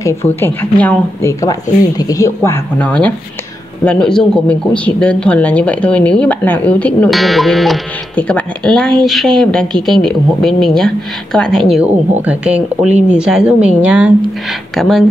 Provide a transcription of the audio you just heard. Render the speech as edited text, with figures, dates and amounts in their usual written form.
Cái phối cảnh khác nhau để các bạn sẽ nhìn thấy cái hiệu quả của nó nhé. Và nội dung của mình cũng chỉ đơn thuần là như vậy thôi. Nếu như bạn nào yêu thích nội dung của bên mình thì các bạn hãy like, share và đăng ký kênh để ủng hộ bên mình nhé. Các bạn hãy nhớ ủng hộ cả kênh Olim Design giúp mình nha. Cảm ơn.